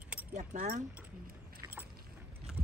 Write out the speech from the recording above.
Đẹp mà.